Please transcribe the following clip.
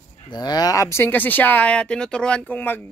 Absent kasi siya, kaya tinuturuan kong mag